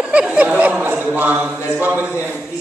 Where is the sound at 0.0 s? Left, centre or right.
Centre.